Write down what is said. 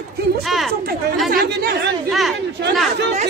كاين مشكل التوقيت. أنا نعم.